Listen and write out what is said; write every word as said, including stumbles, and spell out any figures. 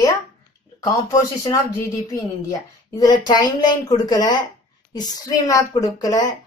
Composition of G D P in India. இதில் time line கொடுக்கல, history map கொடுக்கல.